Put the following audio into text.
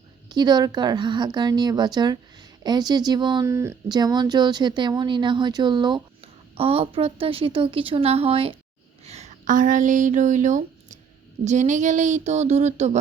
কী দরকার হাহাকার নিয়ে বাঁচার? এর চেয়ে জীবন যেমন চলছে তেমনই না হয় চলল। অপ্রত্যাশিত কিছু না হয় আড়ালেই রইল। জেনে গেলেই তো দূরত্ব।